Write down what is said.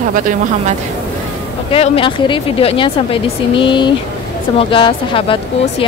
Sahabat Umi Muhammad. Oke, Umi akhiri videonya sampai di sini. Semoga sahabatku siap.